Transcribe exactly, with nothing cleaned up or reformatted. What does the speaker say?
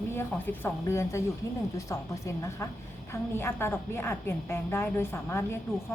เบี้ยของ สิบสอง เดือนจะอยู่ที่ หนึ่งจุดสองเปอร์เซ็นต์นะคะ ทั้งนี้อัตราดอกเบี้ยอาจเปลี่ยนแปลงได้ โดยสามารถเรียกดูข้อ